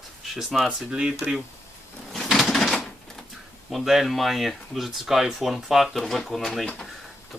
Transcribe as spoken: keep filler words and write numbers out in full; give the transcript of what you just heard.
шістнадцять літрів. Модель має дуже цікавий форм-фактор, виконаний.